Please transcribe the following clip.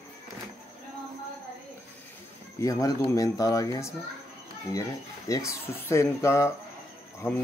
ये हमारे दो मेन तार आ गए हैं इसमें। ये है एक स्विच से इनका हम।